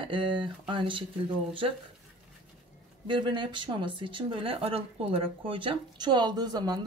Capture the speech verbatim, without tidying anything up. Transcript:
E, aynı şekilde olacak. Birbirine yapışmaması için böyle aralıklı olarak koyacağım. Çoğaldığı zaman da